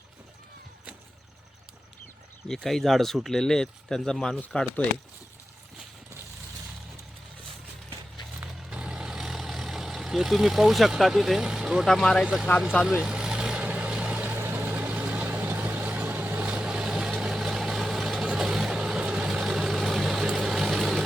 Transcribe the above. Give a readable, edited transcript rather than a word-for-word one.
हे काही झाडं सुटलेले आहेत, त्यांचा माणूस काढतोय. हे तुम्ही पाहू शकता, तिथे रोटा मारायचं काम चालू आहे.